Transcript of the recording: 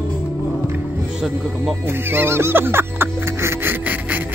Saan ka kamaong tao?